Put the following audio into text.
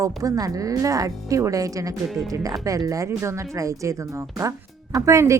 Top നല്ല അടിപൊളിയായിട്ട് തന്നെ കിട്ടിയിട്ടുണ്ട്. അപ്പോൾ എല്ലാവരും ഇതൊന്ന് ട്രൈ ചെയ്ത് നോക്കാം. അപ്പോൾ എന്റെ